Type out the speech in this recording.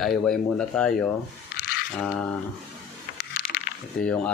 Muna tayo. Ito yung